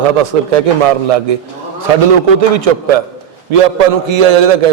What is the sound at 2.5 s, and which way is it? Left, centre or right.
A man's voice, right.